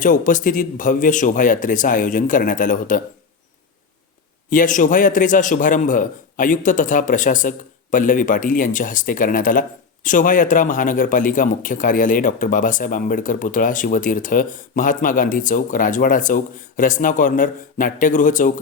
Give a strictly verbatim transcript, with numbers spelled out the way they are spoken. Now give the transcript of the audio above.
उपस्थितीत भव्य शोभायात्रेचं आयोजन करण्यात आलं होतं. या शोभायात्रेचा शुभारंभ आयुक्त तथा प्रशासक पल्लवी पाटील यांच्या हस्ते करण्यात आला. शोभायात्रा महानगरपालिका मुख्य कार्यालय, डॉक्टर बाबासाहेब आंबेडकर पुतळा, शिवतीर्थ, महात्मा गांधी चौक, राजवाडा चौक, रसना कॉर्नर, नाट्यगृह चौक.